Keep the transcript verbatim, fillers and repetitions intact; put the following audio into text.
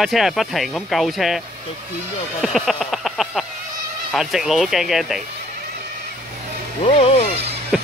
車係不停咁救車，直線都有困難。行直路都驚驚地。哦。